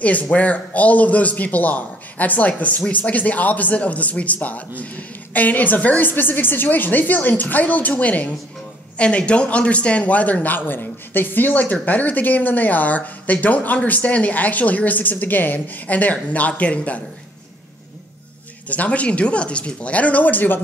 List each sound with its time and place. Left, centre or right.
0.0 s a man's voice: left
18.7 s a man's voice: left